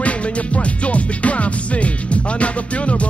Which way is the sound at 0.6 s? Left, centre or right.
Left.